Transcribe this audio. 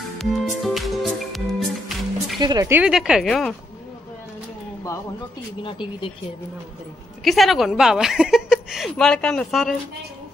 क्या करे, टीवी देखा है क्या? रोटी बिना टीवी देखे, बिना वो करे। किसे ने कौन बाबा? बालकां ने सारे।